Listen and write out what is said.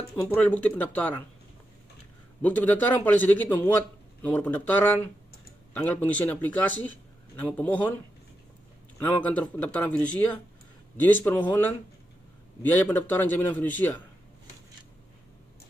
Memperoleh bukti pendaftaran. Bukti pendaftaran paling sedikit memuat nomor pendaftaran, tanggal pengisian aplikasi, nama pemohon, nama kantor pendaftaran fidusia, jenis permohonan, biaya pendaftaran jaminan fidusia.